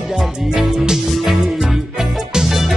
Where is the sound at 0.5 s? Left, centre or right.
Right.